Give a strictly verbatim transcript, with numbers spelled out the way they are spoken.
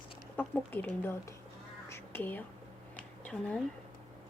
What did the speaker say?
떡볶이를 넣어줄게요. 저는.